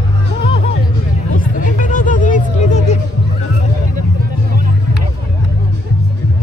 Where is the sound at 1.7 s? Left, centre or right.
Left.